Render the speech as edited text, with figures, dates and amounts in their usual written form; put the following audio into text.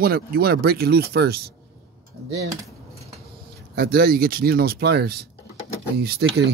You want to break it loose first, and then after that you get your needle nose pliers and you stick it in.